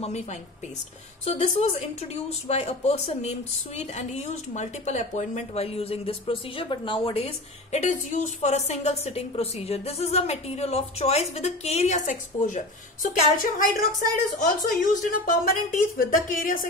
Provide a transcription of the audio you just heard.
Mummifying paste. So this was introduced by a person named Sweet, and he used multiple appointment while using this procedure, but nowadays it is used for a single sitting procedure. This is a material of choice with a carious exposure. So calcium hydroxide is also used in a permanent teeth with the carious